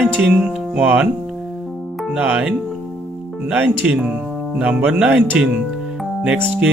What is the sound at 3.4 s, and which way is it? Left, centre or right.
Speech, right.